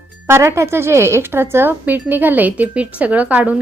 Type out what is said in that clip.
पराठ्याचं जे एक्स्ट्राचं पीठ निघालंय ते पीठ सगळं काढून.